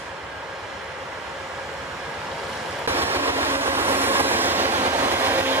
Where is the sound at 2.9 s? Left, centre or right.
Right.